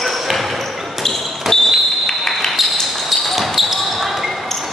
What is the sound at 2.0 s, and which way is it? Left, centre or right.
Basketball bounce, centre.